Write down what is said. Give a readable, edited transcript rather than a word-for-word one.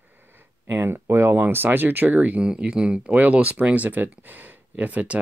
And oil along the sides of your trigger. You can oil those springs if it